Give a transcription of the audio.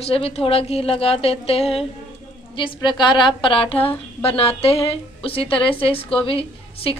उसे भी थोड़ा घी लगा देते हैं। जिस प्रकार आप पराठा बनाते हैं उसी तरह से इसको भी।